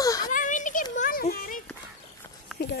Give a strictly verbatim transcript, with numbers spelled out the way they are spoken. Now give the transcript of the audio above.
अब हम इनके माल लगा रहे।